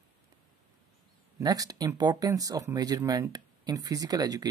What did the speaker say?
Next, importance of measurement in physical education.